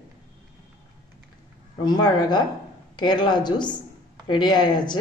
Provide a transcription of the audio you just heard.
ரொம்ப அழகாக Kerala juice ready ஆயாச்சு.